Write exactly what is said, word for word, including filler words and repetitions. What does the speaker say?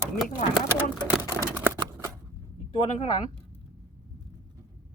มีข้างหลังนะทุกคน อีกตัวหนึ่งข้างหลัง